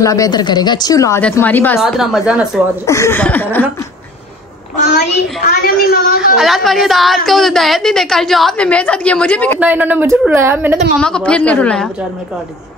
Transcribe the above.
अल्लाह बेहतर करेगा, अच्छी औलाद है तुम्हारी बस। औलाद ना मजा ना स्वाद है ना। अल्लाह तुम्हारी औलाद को हिदायत नहीं दे। कल जो आपने मेरे साथ किया मुझे भी कितना इन्होंने मुझे रुलाया, मैंने तो मामा को फिर नहीं रुलाया। बेचारे में काट।